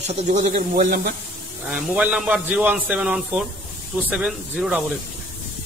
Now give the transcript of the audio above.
সাথে যোগাযোগের mobile number? Mobile number 01714270882।